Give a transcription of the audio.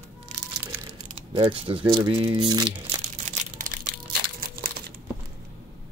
Next is going to be